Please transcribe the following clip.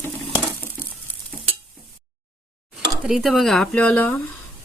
तर इथं बघा आपल्याला.